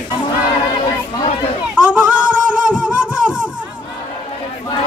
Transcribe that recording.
Amhara Life Matters.